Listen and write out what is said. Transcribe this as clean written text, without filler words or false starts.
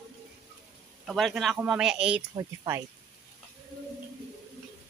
Pabalik na lang ako mamaya 8:45.